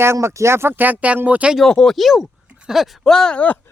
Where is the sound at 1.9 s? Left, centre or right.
Centre.